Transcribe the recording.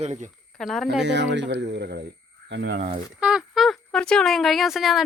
കിണറിന്റെ ഞാൻ വലിച്ച് പറിച്ച് ദൂരെ കളയും, കണ്ണ് കാണാതെ. ആ, കുറച്ച് കളയും. കഴിഞ്ഞ ദിവസം ഞാൻ.